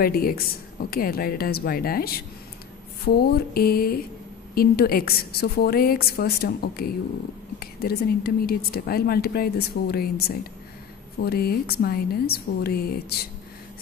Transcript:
By dx. Okay, I'll write it as y dash. 4a into x. So 4ax first term. Okay, there is an intermediate step. I'll multiply this 4a inside. 4ax minus 4ah.